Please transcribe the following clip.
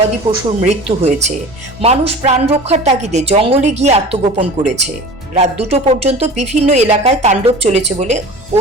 গবাদি পশুর মৃত্যু হয়েছে। মানুষ প্রাণ রক্ষার তাগিদে জঙ্গলে গিয়ে আত্মগোপন করেছে। রাত 2টো পর্যন্ত বিভিন্ন এলাকায় তাণ্ডব চলেছে বলে।